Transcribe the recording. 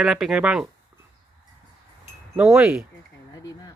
แล้วเป็นไงบ้าง นุ้ย แก้ไขแล้วดีมาก